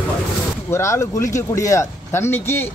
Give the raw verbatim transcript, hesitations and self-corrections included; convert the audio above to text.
ஒரு ஆள் குளிக்கக்கூடிய தண்ணிக்கு.